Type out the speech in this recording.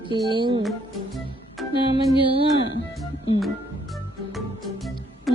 ริงๆน้ำมันเยอะอ่ะ